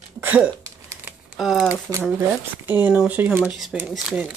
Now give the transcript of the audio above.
For the hermit crabs, and I'm gonna show you how much we spent. We spent